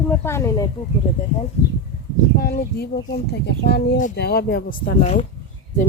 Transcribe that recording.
পানি নাই পুকুরে, দেখেন পানি দিব কোন থেকে, পানিও দেওয়ার ব্যবস্থা নাই যে।